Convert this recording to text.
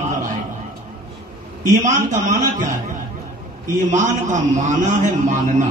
नजर आएगा। ईमान का माना क्या है? ईमान का माना है मानना।